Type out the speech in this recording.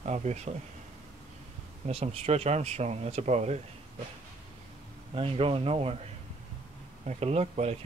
Obviously. Unless I'm Stretch Armstrong, that's about it. But I ain't going nowhere. I can look, but I can't.